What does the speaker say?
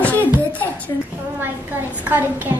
She did texture. Oh my god, it's cotton candy.